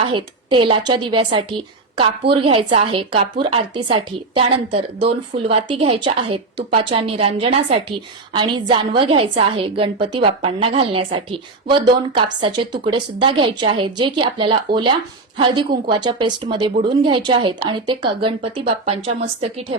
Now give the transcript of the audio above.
आहेत तेलाच्या दिव्यासाठी, कापूर घ्यायचा आहे कापूर आरतीसाठी, त्यानंतर 2 फुलवाती घ्यायच्या आहेत तुपाच्या निरांजनासाठी आणि जानवं घ्यायचं आहे गणपती बाप्पांना घालण्यासाठी व 2 कापसाचे तुकडे सुद्धा घ्यायचे आहेत, जे की आपल्याला ओल्या हळदी कुंकवाच्या पेस्टमध्ये बुडून घ्यायचे आहेत आणि ते गणपती बाप्पांच्या मस्तकी ठेवायचे.